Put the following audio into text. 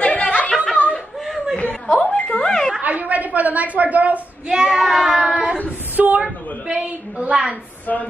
Oh my God! Are you ready for the next word, girls? Yes! Surveillance.